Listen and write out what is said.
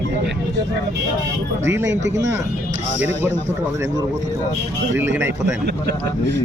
Reel ఇంటికి వెనక్కి పడుతుంటారు అందరూ, ఎందుకు పోతుంటారు? రీల్ అయిపోతాయి.